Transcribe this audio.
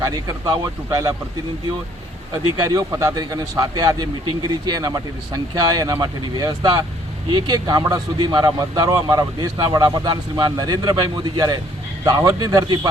કાર્યકર્તાઓ, ચૂંટાયેલા પ્રતિનિધિઓ, અધિકારીઓ, પદાધિકારીઓ સાથે આજે મિટિંગ કરી છે. એના માટેની સંખ્યા, એના માટેની વ્યવસ્થા, એક એક ગામડા સુધી મારા મતદારો, અમારા દેશના વડાપ્રધાન શ્રીમાન નરેન્દ્રભાઈ મોદી જ્યારે દાહોદની ધરતી પર